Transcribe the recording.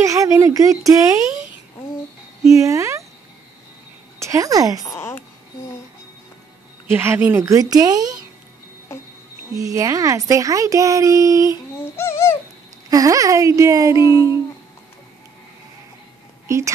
You having a good day? Yeah? Tell us. You're having a good day? Yeah. Say hi, Daddy. Hi, Daddy. You